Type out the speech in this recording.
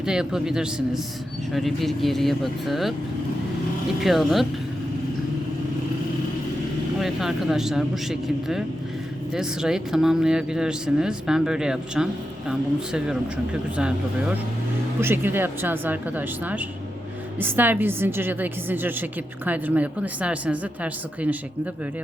De yapabilirsiniz. Şöyle bir geriye batıp ipi alıp, evet arkadaşlar, bu şekilde de sırayı tamamlayabilirsiniz. Ben böyle yapacağım. Ben bunu seviyorum çünkü güzel duruyor. Bu şekilde yapacağız arkadaşlar. İster bir zincir ya da iki zincir çekip kaydırma yapın. İsterseniz de ters sık iğne şeklinde böyle.